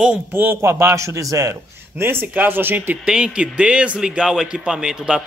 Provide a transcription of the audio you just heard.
Ou um pouco abaixo de zero. Nesse caso, a gente tem que desligar o equipamento da